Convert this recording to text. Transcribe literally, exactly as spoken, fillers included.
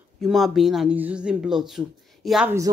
Human being and he's using blood too. He have his own.